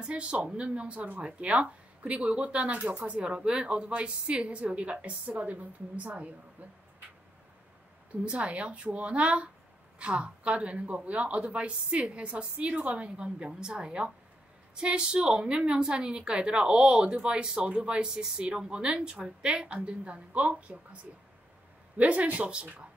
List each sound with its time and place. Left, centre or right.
0.0 s a woman's voice: right
8.3 s speech: right